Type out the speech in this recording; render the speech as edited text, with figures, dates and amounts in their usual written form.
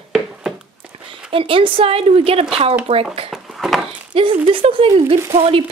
And inside we get a power brick. This looks like a good quality